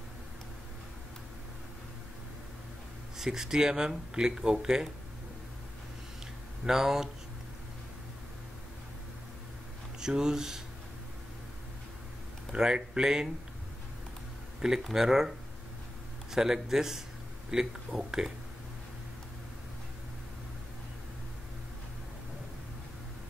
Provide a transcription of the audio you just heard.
60 mm, click OK. Now choose right plane, click mirror, select this, click OK.